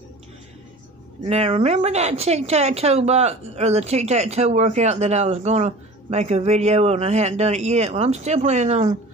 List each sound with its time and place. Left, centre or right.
1.2 s a woman's voice: right